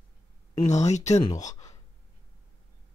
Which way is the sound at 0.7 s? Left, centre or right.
Left.